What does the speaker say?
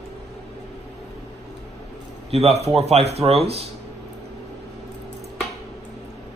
Do about 4 or 5 throws.